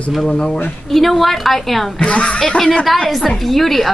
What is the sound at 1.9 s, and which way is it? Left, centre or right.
Speech, left.